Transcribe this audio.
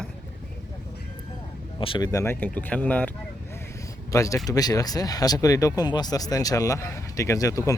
অসুবিধা নাই, কিন্তু খেলনার প্রাইসটা একটু বেশি রাখছে। আশা করি এটাও কমবো আস্তে আস্তে ইনশাল্লাহ, টিকিট যেহেতু কম।